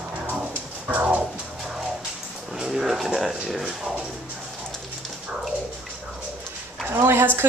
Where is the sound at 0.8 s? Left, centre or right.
Right.